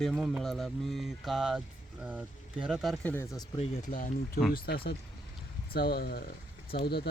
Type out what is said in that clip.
Demo मिळाला. मी 13 तारखेला याचा स्प्रे घेतला आणि 24 तासात 14.